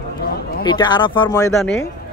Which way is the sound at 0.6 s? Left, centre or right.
Centre.